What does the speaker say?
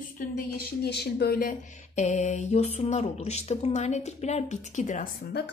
Üstünde yeşil yeşil böyle yosunlar olur. İşte bunlar nedir? Birer bitkidir aslında.